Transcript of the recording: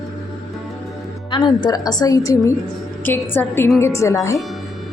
त्यानंतर असा इथे मी केकचा टीन घेतलेला आहे.